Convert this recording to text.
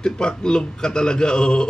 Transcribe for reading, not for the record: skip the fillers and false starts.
Tipaklong ka talaga, oo.